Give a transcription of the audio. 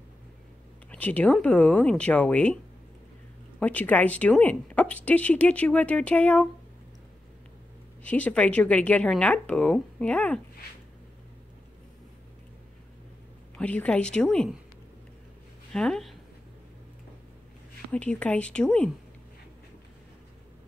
What you doing, Boo and Joey? What you guys doing? Oops, did she get you with her tail? She's afraid you're going to get her nut, Boo. Yeah. What are you guys doing? Huh? What are you guys doing?